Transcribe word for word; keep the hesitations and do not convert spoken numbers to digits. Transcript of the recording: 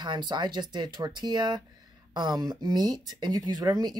Time, so I just did tortilla, um, meat, and you can use whatever meat you